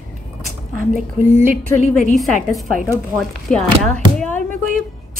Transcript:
I am like literally very satisfied और बहुत प्यारा है यार। मेरे को ये।